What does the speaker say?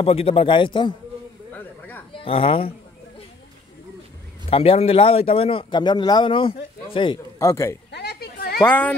Un poquito para acá esto. Ajá. Cambiaron de lado, ahí está bueno. Cambiaron de lado, ¿no? Sí, ok. Juan.